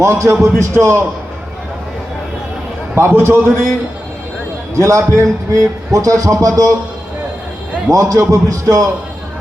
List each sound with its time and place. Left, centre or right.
0.0 s a man's voice: right
2.9 s a man's voice: right
4.8 s a man's voice: right
7.9 s a man's voice: right